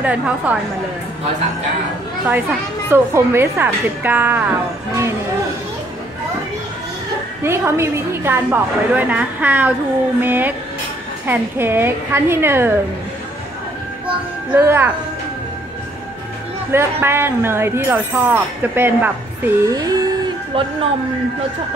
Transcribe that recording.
เดินเข้าซอยมาเลย 139 ซอยสุขุมวิท39นี่นี่นี่เขามีวิธีการบอกไว้ด้วยนะ how to make pancake ขั้นที่หนึ่ง เลือกแป้งเนยที่เราชอบ จะเป็นแบบสีรสนมรสช็อก